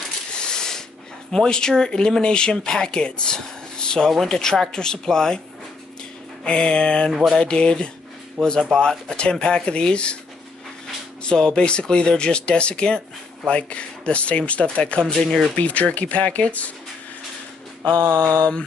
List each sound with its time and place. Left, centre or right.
0.3 s a sound: centre
1.3 s speech: centre
6.4 s speech: left
11.2 s speech: centre
18.0 s mantra: right